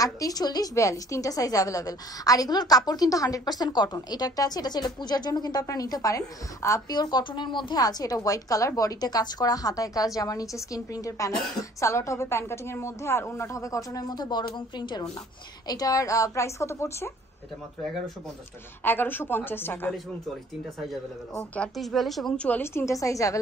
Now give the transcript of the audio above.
38, 40, 42 তিনটা size available. আর এগুলোর কাপড় কিন্তু 100% কটন। এটা একটা আছে, এটা চাইলে পূজার জন্য কিন্তু আপনারা নিতে পারেন। পিওর কটনের মধ্যে আছে। এটা হোয়াইট কালার, বডিতে কাজ করা, হাতায় কাজ, জামার নিচে স্কিন প্রিন্টের প্যানেল, সালোয়ারটা হবে প্যান কাটিং এর মধ্যে, আর ওড়নাটা হবে কটনের মধ্যে, বড় এবং প্রিন্টের ওড়না। এটার প্রাইস কত পড়ছে? এটা মাত্র 1150 টাকা। 1150 টাকা। 42 এবং 44 তিনটা সাইজ অ্যাভেলেবেল আছে। ওকে, 38, 42 এবং 44 তিনটা সাইজ।